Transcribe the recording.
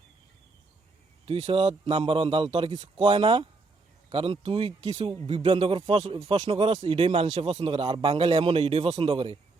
তুই সব number one দাল, তোর কিছু কয় না, কারণ তুই কিছু বিভ্রান্তকর প্রশ্ন করস, এটাই মানুষে পছন্দ করে। আর বাঙালি এমন এটাই পছন্দ করে।